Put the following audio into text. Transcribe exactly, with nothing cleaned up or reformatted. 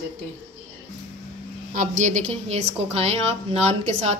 देते हैं। आप ये देखें, ये इसको खाएं आप नान के साथ।